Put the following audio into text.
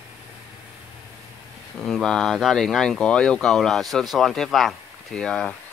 Và gia đình anh có yêu cầu là sơn son thép vàng thì.